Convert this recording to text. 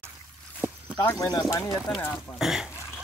टाक महिना पाणी येतं ना आरपार.